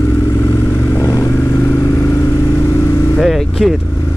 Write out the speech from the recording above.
Hey, kid.